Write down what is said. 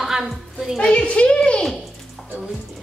I'm putting. But you're cheating!